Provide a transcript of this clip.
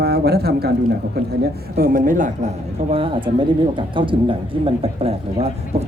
วัฒนธรรมการดูหนังของคนไทยเนี่ยมันไม่หลากหลาย เพราะว่าอาจจะไม่ได้มีโอกาสเข้าถึงหนังที่มันแปลกๆหรือว่าปก